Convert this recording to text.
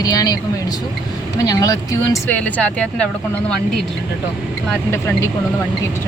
ബിരിയാണിയൊക്കെ മേടിച്ചു. അപ്പം ഞങ്ങൾ ക്യൂൻസ് വേയിൽ ചാത്യാത്തിന്റെ അവിടെ കൊണ്ടുവന്ന് വണ്ടി ഇട്ടിട്ടുണ്ട് കേട്ടോ. ഫ്ലാറ്റിന്റെ ഫ്രണ്ടിൽ കൊണ്ടുവന്ന് വണ്ടി ഇട്ടിട്ടുണ്ട്.